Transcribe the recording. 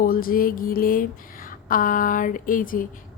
কলজে, গিলে আর এই যে।